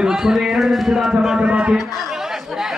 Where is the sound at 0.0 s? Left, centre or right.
Centre.